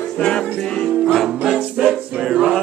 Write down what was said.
Snappy, come let's mix, we're